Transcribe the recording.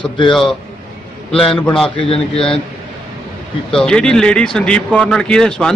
سدیا، پلان بنا کے جانی کہ ایں کیتا۔ جیہڑی لیڈی سندیپ کور نال کی ایہدے سمبندھ؟